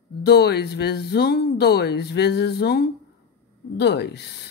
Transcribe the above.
2 vezes 1, 2 vezes 1, 2.